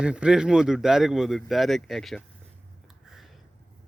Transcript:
Fresh Madhu, direct Madhu, direct action.